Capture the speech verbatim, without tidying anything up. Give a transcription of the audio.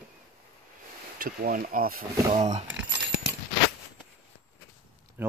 Took one off of uh, an